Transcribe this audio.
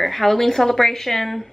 Halloween celebration.